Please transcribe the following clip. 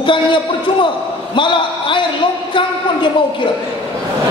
Bukannya percuma, malah air longkang pun dia mau kira.